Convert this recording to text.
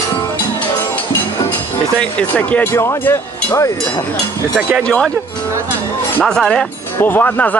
Esse aqui é de onde? Oi. Esse aqui é de onde? Nazaré. Nazaré? Povoado Nazaré.